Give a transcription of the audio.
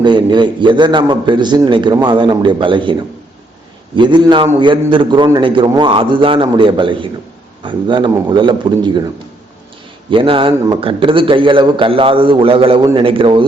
நிலை. எதை நம்ம பெருசுன்னு நினைக்கிறோமோ அதான் நம்முடைய பலகீனம். எதில் நாம் உயர்ந்திருக்கிறோம்னு நினைக்கிறோமோ அதுதான் நம்முடைய பலகீனம். அதுதான் நம்ம முதல்ல புரிஞ்சுக்கணும். ஏன்னா நம்ம கற்றது கையளவு கல்லாதது உலகளவுன்னு நினைக்கிற போது.